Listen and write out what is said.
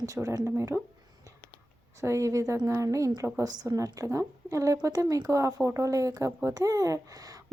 చూడండి మీరు. సో ఈ విధంగా అండి ఇంట్లోకి వస్తున్నట్లుగా. లేకపోతే మీకు ఆ ఫోటో లేకపోతే.